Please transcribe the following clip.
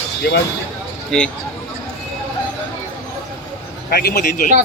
हे बाजू. हे. काय किंमत आहे यांची?